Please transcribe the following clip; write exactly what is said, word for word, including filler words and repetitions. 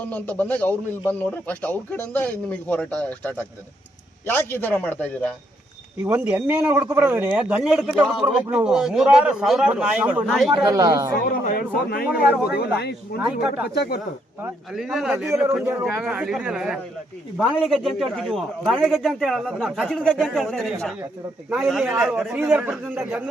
ಅಂತ ಬಂದಾಗ ಅವ್ರ ಮೇಲೆ ಬಂದು ನೋಡ್ರೆ ಫಸ್ಟ್ ಅವ್ರ ಕಡೆಯಿಂದ ನಿಮಗೆ ಹೋರಾಟ ಸ್ಟಾರ್ಟ್ ಆಗ್ತದೆ. ಯಾಕೆ ಈ ತರ ಮಾಡ್ತಾ ಇದ್ದೀರಾ? ಈಗ ಒಂದ್ ಎಮ್ಮೆನ ಹುಡ್ಕೊ ಬರೋದ್ರೆ ದೊಣ್ಣೆ ಹಿಡ್ಕೊಂಡು ಹುಡ್ಕೊ ಬರ್ಬೇಕು ನಾವು. ನೂರಾರು ಸಾವಿರಾರು ನಾಯಿಗಳು. ನಮ್ಮ ಯಾರು ಹೋಗಂಗಿಲ್ಲ. ನಾಯಿ ಕಾಟ. ನಮ್ಮ ಗದ್ದೆಯಲ್ಲಾರು ಒಂದ್ ಎರಡು ಈ ಬಾಂಗ್ಲಿ ಗದ್ದೆ ಅಂತ ಹೇಳ್ತಿದ್ವಿ, ಬಾಂಗ್ಲಿ ಗದ್ದೆ ಅಂತ ಹೇಳಲ್ಲ, ಅದನ್ನ ಕಚಡದ ಗದ್ದೆ ಅಂತ ಹೇಳ್ತಾ ಇದ್ದೀವಿ. ನಾ ಇಲ್ಲಿ ಶ್ರೀಧರಪುರದಿಂದ.